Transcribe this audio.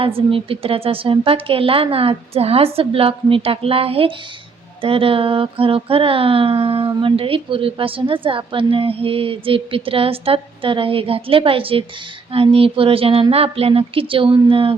आज मी पित्राचा स्वयंपाक केला ना, आज हाच ब्लॉग मी टाकला आहे. तर खरोखर मंडळी, पूर्वीपासूनच आपण हे जे पित्र असतात तर हे घातले पाहिजेत आणि पूर्वजांना आपल्या नक्कीच जेवून.